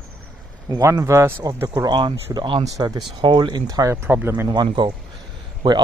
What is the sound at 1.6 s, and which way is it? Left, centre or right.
Speech, right.